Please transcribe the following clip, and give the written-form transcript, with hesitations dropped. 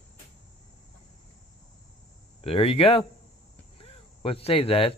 There you go. What say that?